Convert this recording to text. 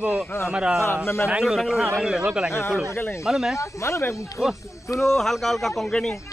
हमारा मैंगलोर, हाँ, Mangalore local language Tulu मालूम है? मालूम है, तुलु हल्का हल्का कोंकणी।